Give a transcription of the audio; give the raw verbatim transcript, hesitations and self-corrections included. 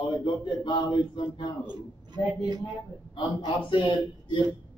Don't that violate some kind of? That didn't happen. I'm, I'm saying if.